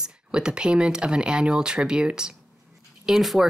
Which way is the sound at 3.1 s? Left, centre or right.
Centre.